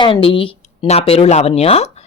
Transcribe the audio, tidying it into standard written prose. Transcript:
అండి, నా పేరు లావణ్య.